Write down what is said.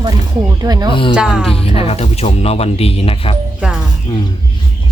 วันครูด้วยเนาะ เออ จ้า วันดีนะครับท่านผู้ชมเนาะวันดีนะครับ จ้า อืม